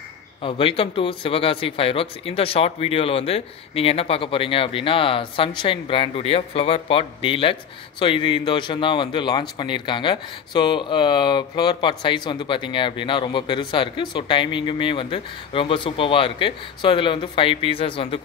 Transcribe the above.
Welcome to Sivakasi fireworks. இந்த short வீடியோவில் வந்து நீங்கள் என்ன பார்க்க போகிறீங்க அப்படின்னா, sunshine பிராண்டுடைய flower pot deluxe. So இது இந்த வருஷம் தான் வந்து லான்ச் பண்ணியிருக்காங்க. So flower pot size வந்து பார்த்தீங்க அப்படின்னா ரொம்ப பெருசாக இருக்குது. ஸோ டைமிங்குமே வந்து ரொம்ப சூப்பராக இருக்குது. ஸோ அதில் வந்து 5 பீசஸ் வந்து.